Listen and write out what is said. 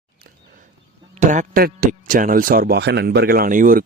Tractor tech channel சார்பாக நண்பர்கள் அனைவருக்கும்.